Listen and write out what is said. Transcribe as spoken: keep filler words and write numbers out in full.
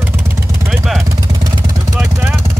Straight back. Just like that.